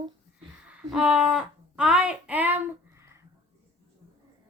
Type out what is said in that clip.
I am.